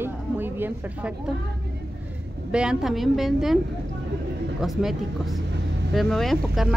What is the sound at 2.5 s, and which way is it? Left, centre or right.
Speech, centre.